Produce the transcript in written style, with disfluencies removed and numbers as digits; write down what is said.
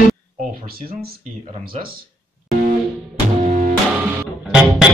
All Four Seasons и Рамзес.